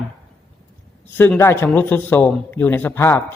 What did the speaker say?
ซึ่งได้ชำรุดทรุดโทรมอยู่ในสภาพ